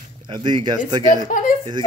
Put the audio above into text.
I think he got stuck in it.